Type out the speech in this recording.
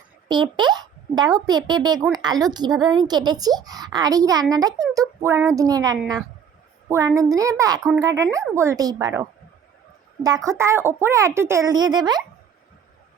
পেঁপে। দেখো পেঁপে, বেগুন, আলু কীভাবে আমি কেটেছি। আর এই রান্নাটা কিন্তু পুরানো দিনের রান্না, পুরানো দিনের বা এখনকার রান্না বলতেই পারো। দেখো তার ওপরে একটু তেল দিয়ে দেবেন।